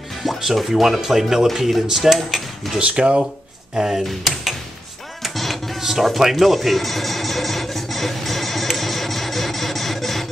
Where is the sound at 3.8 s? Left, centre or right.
Centre.